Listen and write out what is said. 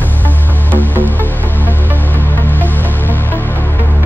(no speech)